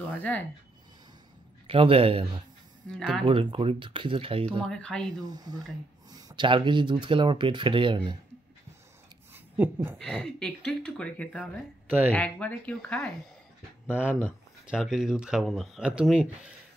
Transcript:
দেওয়া যায়? কেন দেওয়া যায় না? না। গরিব গরিব দুঃখীদের খাইয়ে দাও। তোমাকে খাইয়ে দেবো পুরোটাই। 4 কেজি দুধ খেলে আমার পেট ফেটে যাবে না। একটু একটু করে খেতে হবে। তাই? একবারে কেউ খায়? না না, 4 কেজি দুধ খাবো না। আর তুমি।